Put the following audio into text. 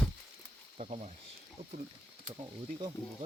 잠깐만. 씨, 엎으로, 잠깐, 어디가 뭐가?